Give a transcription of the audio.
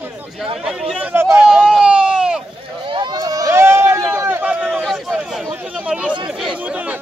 Ούτε να μαλώσουμε, ούτε.